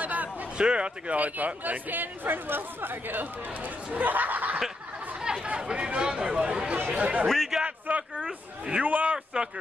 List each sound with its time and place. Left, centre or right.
0.0 s a sound: right
0.6 s speech: right
1.1 s speech: right
5.2 s chatter: centre
5.5 s speech: right
6.9 s speech: right
7.5 s a sound: centre
7.9 s a sound: right
8.3 s speech: right
8.8 s speech: right
9.1 s speech: right